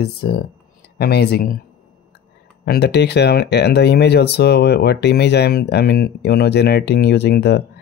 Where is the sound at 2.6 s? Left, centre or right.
Left.